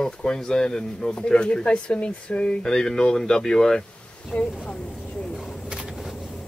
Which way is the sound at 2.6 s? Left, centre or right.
Centre.